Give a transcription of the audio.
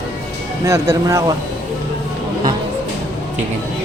May order mo na ako ah. Ha? Chicken.